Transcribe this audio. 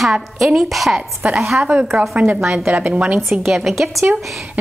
Have any pets, but I have a girlfriend of mine that I've been wanting to give a gift to, and